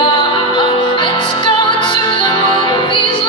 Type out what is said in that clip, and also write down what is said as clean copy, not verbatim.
Let's go to the movies.